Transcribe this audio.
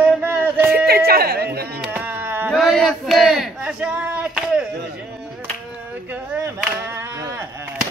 絶対ちゃうやろ。よいやっせ。